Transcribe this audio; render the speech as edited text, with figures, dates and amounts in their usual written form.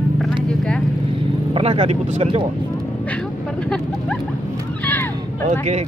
Pernah juga. Pernahkah diputuskan cowok? Pernah. Oke.